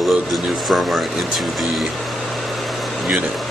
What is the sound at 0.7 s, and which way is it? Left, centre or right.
Speech, centre.